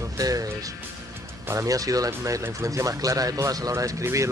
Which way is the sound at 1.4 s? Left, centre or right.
Right.